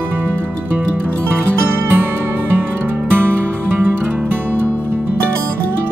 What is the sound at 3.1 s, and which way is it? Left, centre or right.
Music, right.